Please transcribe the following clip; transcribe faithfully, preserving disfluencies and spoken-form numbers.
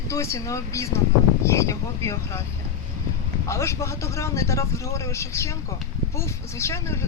Досі не обізнаною є його біографія. Але ж багатогранний Тарас Григорович Шевченко був звичайною людиною.